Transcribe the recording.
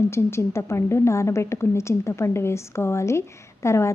కొంచెం చింతపండు, నానబెట్టుకున్న చింతపండు వేసుకోవాలి. తర్వాత.